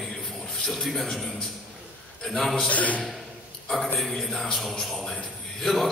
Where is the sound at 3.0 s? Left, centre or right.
Centre.